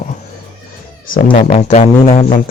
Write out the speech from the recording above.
สำหรับอาการนี้นะครับมัน